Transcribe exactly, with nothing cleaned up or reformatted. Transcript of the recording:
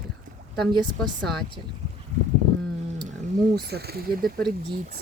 Там є спасатель, м, мусорки, є де передіться.